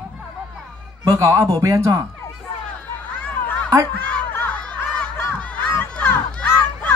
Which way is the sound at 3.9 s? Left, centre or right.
Centre.